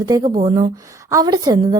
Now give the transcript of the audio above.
അടുത്തേക്ക് പോകുന്നു. അവിടെ ചെന്നതും.